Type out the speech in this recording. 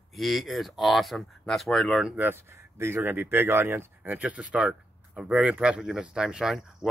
He is awesome. And that's where I learned this. These are going to be big onions, and it's just a start. I'm very impressed with you, Mrs. Timeshine.